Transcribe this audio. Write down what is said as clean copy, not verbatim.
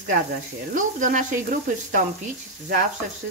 Zgadza się. Lub do naszej grupy wstąpić. Zawsze wszyscy.